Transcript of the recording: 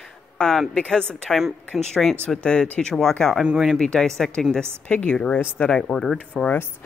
Because of time constraints with the teacher walkout, I'm going to be dissecting this pig uterus that I ordered for us.